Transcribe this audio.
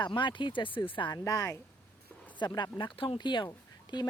ามารถที่จะสื่อสารได้ สำหรับนักท่องเที่ยวที่